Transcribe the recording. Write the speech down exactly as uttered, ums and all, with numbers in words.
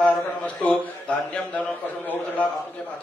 अर्पणमस्तु। धान्यं धनं पशुं बहुपुत्रलाभं।